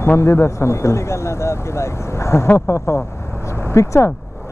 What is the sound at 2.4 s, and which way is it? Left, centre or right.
Speech, left.